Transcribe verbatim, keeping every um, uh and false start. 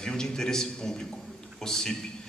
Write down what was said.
De Interesse Público, O C I P.